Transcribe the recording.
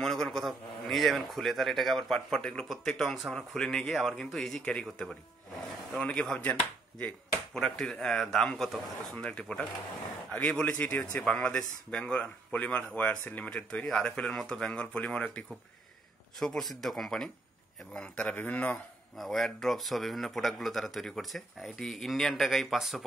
মনে করেন কোথাও নিয়ে যাবেন খুলে, তাহলে এটাকে আবার পাট পাট এগুলো প্রত্যেকটা অংশ আমরা খুলে নিয়ে গিয়ে আবার কিন্তু ইজি ক্যারি করতে পারি। তো অনেকে ভাবছেন যে প্রোডাক্টটির দাম কত, এত সুন্দর একটি প্রোডাক্ট। আগেই বলেছি এটি হচ্ছে বাংলাদেশ বেঙ্গল পলিমার ওয়্যার্সের লিমিটেড তৈরি। RFL এর মতো বেঙ্গল পলিমার একটি খুব সুপ্রসিদ্ধ কোম্পানি এবং তারা বিভিন্ন ওয়্যারড্রপ সহ বিভিন্ন প্রোডাক্টগুলো তারা তৈরি করছে। এটি ইন্ডিয়ান টাকায় 500।